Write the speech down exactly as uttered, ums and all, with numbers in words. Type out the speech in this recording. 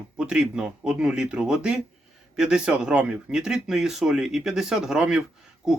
Потрібно одну літру води, п'ятдесят грамів нітритної солі і п'ятдесят грамів.